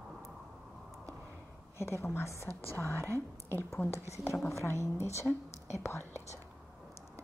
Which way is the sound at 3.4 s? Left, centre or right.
Left.